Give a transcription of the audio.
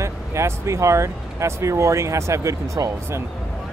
It has to be hard, it has to be rewarding, it has to have good controls. And